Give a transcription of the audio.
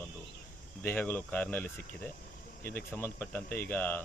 ಒಂದು ದೇಹಗಳು ಕಾರಿನಲ್ಲಿ ಸಿಕ್ಕಿದೆ. ಇದಕ್ಕೆ ಸಂಬಂಧಪಟ್ಟಂತೆ ಈಗ.